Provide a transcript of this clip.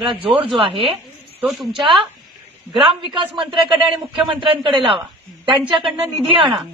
जोर जो आहे तो तुमच्या ग्रामविकास मंत्र्याकडे आणि मुख्यमंत्र्यांकडे लावा, त्यांच्याकडनं निधी आणा.